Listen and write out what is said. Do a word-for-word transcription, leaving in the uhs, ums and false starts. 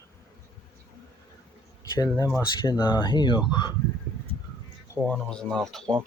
Kelle maske dahi yok. Kovanımızın altı komple.